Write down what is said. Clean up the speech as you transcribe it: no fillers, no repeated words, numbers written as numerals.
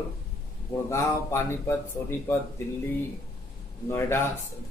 Gurgaon, Panipat, Sonipat, Delhi, Noida.